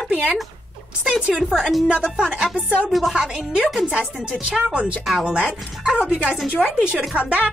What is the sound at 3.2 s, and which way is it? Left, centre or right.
A woman's voice, right.